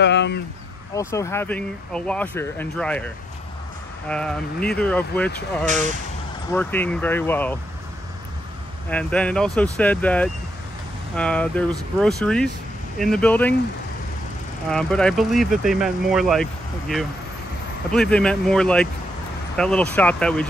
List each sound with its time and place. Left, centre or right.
0.0 s a sound: left
0.9 s speech: centre
4.1 s speech: centre
8.9 s speech: centre
14.7 s speech: centre
17.9 s speech: centre